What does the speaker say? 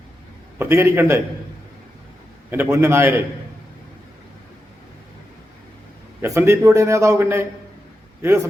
പ്രതികരിക്കണ്ടേ എന്റെ പൊന്നു നായരെ? SNDPയുടെ നേതാവ് പിന്നെ ഏത്?